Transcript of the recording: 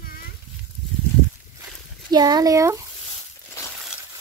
Ya, Leo.